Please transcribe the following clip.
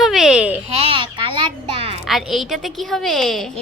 হবে? হ্যাঁ, কালার ডাল। আর এইটাতে কি হবে?